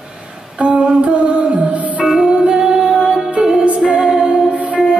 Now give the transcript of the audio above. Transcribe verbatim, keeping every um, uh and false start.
I'm gonna forget this life.